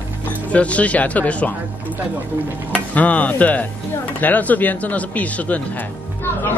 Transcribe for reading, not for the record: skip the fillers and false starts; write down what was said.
这吃起来特别爽。代表东北。嗯，对，来到这边真的是必吃炖菜。